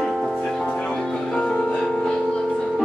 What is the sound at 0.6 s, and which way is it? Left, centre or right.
Music, left.